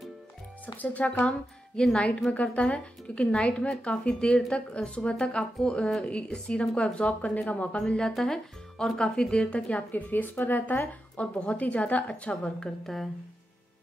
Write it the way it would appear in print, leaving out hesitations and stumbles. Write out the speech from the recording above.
सबसे अच्छा काम ये नाइट में करता है, क्योंकि नाइट में काफ़ी देर तक, सुबह तक आपको सीरम को एब्जॉर्ब करने का मौका मिल जाता है और काफ़ी देर तक ये आपके फेस पर रहता है और बहुत ही ज़्यादा अच्छा वर्क करता है।